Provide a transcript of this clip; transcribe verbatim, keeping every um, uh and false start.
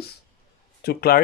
To clarify.